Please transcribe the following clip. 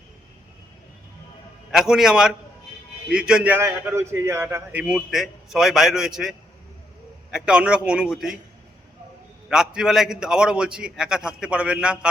এখনই আমার নির্জন জায়গায় একা রয়েছে এই জায়গাটা, এই মুহূর্তে সবাই বাইরে রয়েছে, একটা অন্যরকম অনুভূতি। রাত্রিবেলায় কিন্তু আবারও বলছি, একা থাকতে পারবেন না।